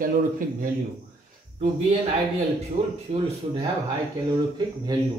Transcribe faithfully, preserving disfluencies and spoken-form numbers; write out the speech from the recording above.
Calorific value. To be an ideal fuel, fuel should have high calorific value.